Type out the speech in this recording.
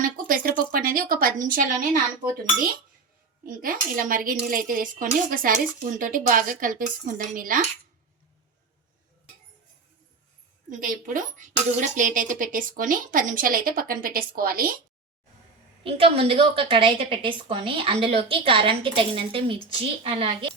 మనకు పెసరపప్పు అనేది ఒక 10 నిమిషాల్లోనే నానిపోతుంది. ఇంకా ఇలా మరిగి నీళ్ళు అయితే వేసుకొని ఒకసారి స్పూన్ తోటి బాగా కలిపేసుకుందాం ఇలా. ఇంకా ఇప్పుడు ఇది కూడా ప్లేట్ అయితే పెట్టేసుకొని 10 నిమిషాలు అయితే పక్కన పెట్టేసుకోవాలి. ఇంకా ముందుగా ఒక కడాయి అయితే పెట్టేసుకొని అందులోకి కారానికి తగినంత మిర్చి, అలాగే.